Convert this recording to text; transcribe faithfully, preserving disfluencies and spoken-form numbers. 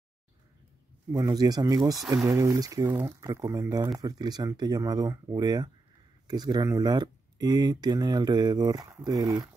Buenos días amigos, el día de hoy les quiero recomendar el fertilizante llamado urea, que es granular y tiene alrededor del